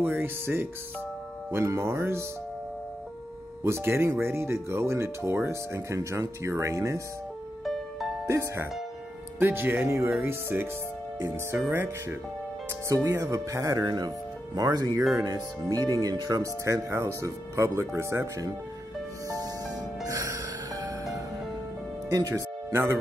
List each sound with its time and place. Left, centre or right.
0.0 s speech: right
3.6 s speech: right
7.6 s music: centre
8.3 s speech: right
11.7 s speech: right
13.8 s speech: right
19.2 s music: right
22.1 s speech: right